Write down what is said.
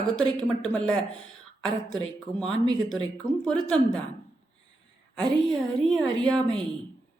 அகத்துறைக்கு மட்டுமல்ல, அறத்துறைக்கும் ஆன்மீகத்துறைக்கும் பொருத்தம்தான். அறிய அறிய அறியாமை.